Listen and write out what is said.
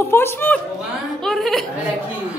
خفاش بود. آره. الکی.